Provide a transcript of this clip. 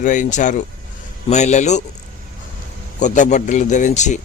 నిర్వహించారు. మహిళలు కొత్త బట్టలు ధరించి.